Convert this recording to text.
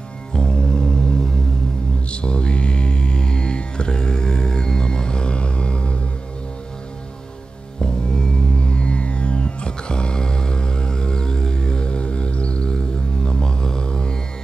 Om Savitre Namaha. Om Akaya Namaha.